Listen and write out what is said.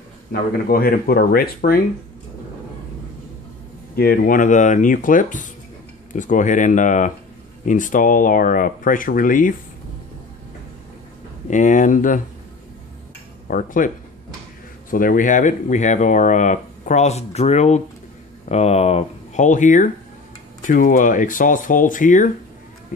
Now we're going to go ahead and put our red spring. Get one of the new clips. Just go ahead and install our pressure relief and our clip. So there we have it. We have our cross drilled hole here, two exhaust holes here.